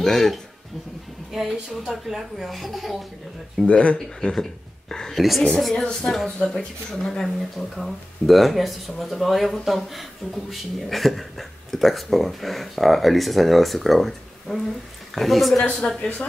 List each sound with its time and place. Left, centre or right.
0.0 s speech: centre
1.3 s speech: centre
3.6 s speech: left
4.2 s speech: centre
5.1 s speech: centre
5.9 s speech: centre
16.0 s speech: left